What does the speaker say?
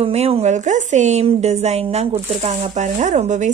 உங்களுக்கு same design தான் கொடுத்துருக்காங்க பாருங்க. ரொம்பவே.